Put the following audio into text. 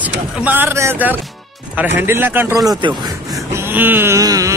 मार रहे यार। अरे हैंडल ना कंट्रोल होते हो।